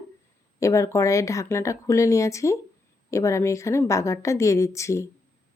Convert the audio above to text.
এবার কড়াইয়ের ঢাকনাটা খুলে নিয়েছি। এবার আমি এখানে বাগারটা দিয়ে দিচ্ছি।